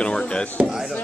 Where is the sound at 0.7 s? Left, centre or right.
Centre.